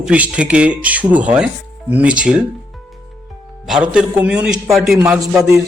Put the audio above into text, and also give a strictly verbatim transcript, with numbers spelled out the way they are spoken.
Office থেকে শুরু হয় মিছিল। ভারতের কমিউনিস্ট পার্টি মার্ক্সবাদীর।